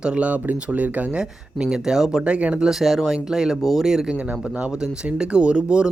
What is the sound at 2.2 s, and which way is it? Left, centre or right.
Speech, right.